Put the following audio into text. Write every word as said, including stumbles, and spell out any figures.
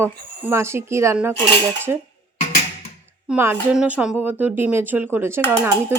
মাসি কি রান্না করে গেছে। মার জন্য সম্ভবত ডিমের ঝোল করেছে, কারণ আমি তো।